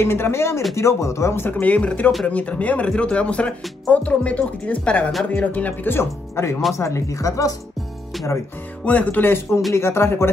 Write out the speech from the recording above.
Y mientras me llega mi retiro, bueno, te voy a mostrar que me llegue mi retiro, pero mientras me llega mi retiro te voy a mostrar otro método que tienes para ganar dinero aquí en la aplicación. Ahora bien, vamos a darle clic atrás. Ahora bien, una vez que tú le des un clic atrás, recuerda